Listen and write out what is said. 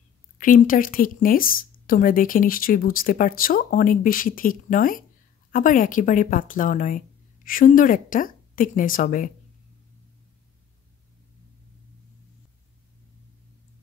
ক্রিমটার thickness তোমরা দেখে নিশ্চয়ই বুঝতে পারছো, অনেক বেশি থিক নয়, আবার একেবারে পাতলাও নয়, সুন্দর একটা থিকনেস হবে।